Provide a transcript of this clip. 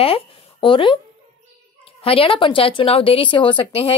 और हरियाणा पंचायत चुनाव देरी से हो सकते हैं।